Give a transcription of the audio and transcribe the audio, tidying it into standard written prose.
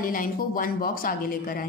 Line को 1 box आगे लेकर आए।